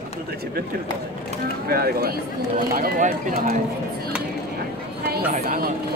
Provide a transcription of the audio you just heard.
對前邊咩啊？你講咩？大家位邊度係？邊度係打我？